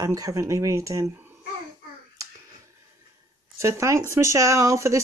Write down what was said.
I'm currently reading. So thanks, Michelle, for this.